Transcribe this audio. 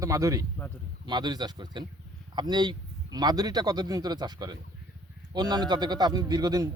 মাধুরী। মাধুরী। মাধুরী চাষ করছেন। আপনি এই মাধুরীটা কতদিন ধরে চাষ করেন? অন্যান্য জাতের কথা আপনি দীর্ঘদিন।